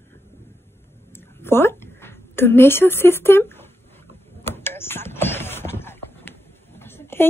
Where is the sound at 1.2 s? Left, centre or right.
Centre.